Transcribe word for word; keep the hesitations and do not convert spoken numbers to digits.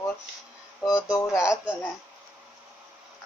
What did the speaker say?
Cor dourada, né?